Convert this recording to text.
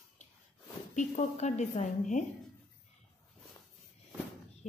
Peacock का design है।